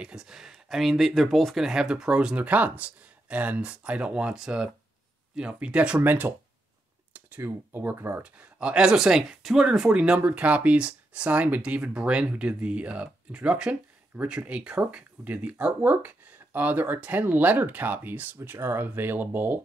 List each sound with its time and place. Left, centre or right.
0.0 s speech: centre
5.9 s speech: right
8.2 s speech: centre